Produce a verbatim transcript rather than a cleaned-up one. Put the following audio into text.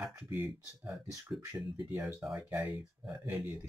attribute uh, description videos that I gave uh, earlier this